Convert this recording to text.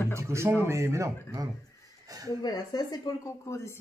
Les petits cochons, mais non, non, non. Donc voilà, ça c'est pour le concours des